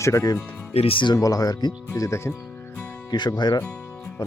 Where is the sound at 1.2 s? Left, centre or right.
Left.